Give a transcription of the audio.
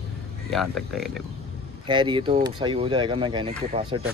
यहाँ तक का, ये देखो। खैर ये तो सही हो जाएगा मैकेनिक के पास से।